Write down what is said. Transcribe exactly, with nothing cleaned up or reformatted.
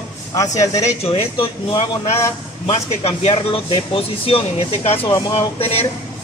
Hacia el derecho. Esto no hago nada más que cambiarlo de posición. En este caso vamos a obtener.